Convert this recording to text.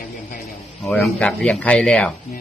เลี้ยงไข่แล้ว โอ้ หลังจากเลี้ยงไข่แล้ว แม่